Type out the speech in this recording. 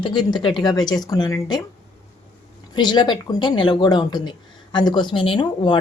ఎందుకు ఇంత గట్టిగా చేసుకున్నానంటే ఫ్రిడ్జ్లో పెట్టుకుంటే నిలవ కూడా ఉంటుంది. అందుకోసమే నేను.